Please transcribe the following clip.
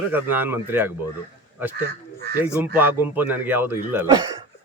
ಅದು ನಾನು ಮಂತ್ರಿ ಆಗ್ಬೋದು ಅಷ್ಟೇ. ಈ ಗುಂಪು ಆ ಗುಂಪು ನನಗೆ ಯಾವುದು ಇಲ್ಲಲ್ಲ.